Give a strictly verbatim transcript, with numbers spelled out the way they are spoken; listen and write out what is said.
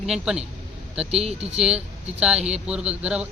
Pregnant पण आहे. तर ती तिचे तिचा हे पोरग गर्भ.